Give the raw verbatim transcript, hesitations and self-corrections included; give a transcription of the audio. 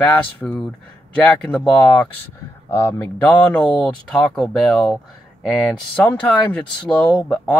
Fast food, Jack in the Box, uh, McDonald's, Taco Bell, and sometimes it's slow, but on.